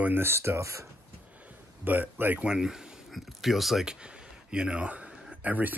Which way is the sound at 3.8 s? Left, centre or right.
Centre.